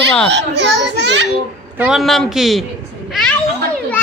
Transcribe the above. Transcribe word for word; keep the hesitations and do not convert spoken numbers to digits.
তোমার তোমার নাম কি?